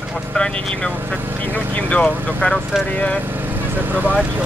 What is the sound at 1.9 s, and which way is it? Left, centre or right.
Speech, centre.